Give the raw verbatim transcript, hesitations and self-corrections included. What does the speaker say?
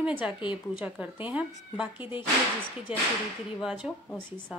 में जाके ये पूजा करते हैं। बाकी देखिए जिसके जैसे रीति रिवाज हो उसी हिसाब।